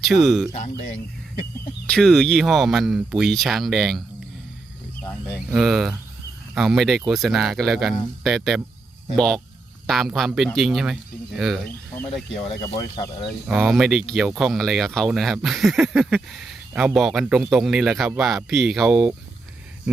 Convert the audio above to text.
ชื่อ ช้างแดง ชื่อยี่ห้อมันปุ๋ยช้างแดง ปุ๋ยช้างแดง เออ เอาไม่ได้โฆษณาก็แล้วกัน แต่บอกตามความเป็นจริงใช่ไหม จริงเฉยๆเพราะไม่ได้เกี่ยวอะไรกับบริษัทอะไร อ๋อไม่ได้เกี่ยวข้องอะไรกับเขานะครับ เอาบอกกันตรงๆนี่แหละครับว่าพี่เขา